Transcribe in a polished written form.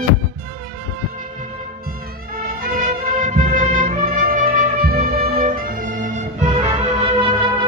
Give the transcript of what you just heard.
(no speech)